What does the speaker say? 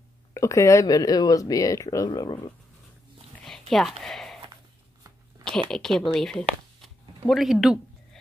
Okay, I admit it was me. Yeah. I can't believe him. What did he do?